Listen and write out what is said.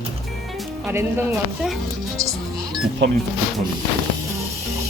아, 랜덤 마트? 도파민, 도파민.